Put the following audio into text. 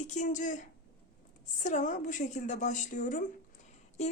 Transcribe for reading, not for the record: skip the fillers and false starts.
İkinci sırama bu şekilde başlıyorum.